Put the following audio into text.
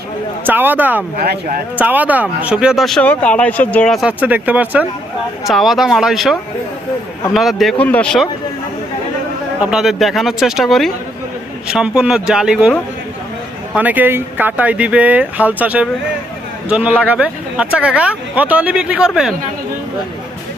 চাওয়া দাম, চাওয়া দাম। সুপ্রিয় দর্শক, 250 জোড়া চাচ্ছে, দেখতে পাচ্ছেন, চাওয়া দাম 250। আপনারা দেখুন দর্শক, আপনাদের দেখানোর চেষ্টা করি। সম্পূর্ণ জালি গরু, অনেকেই কাটাই দিবে, হাল চাষের জন্য লাগাবে। আচ্ছা কাকা, কত হলে বিক্রি করবেন?